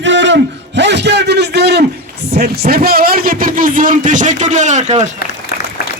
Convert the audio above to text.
Diyorum. Hoş geldiniz diyorum. Sefalar getirdiniz diyorum. Teşekkürler arkadaşlar.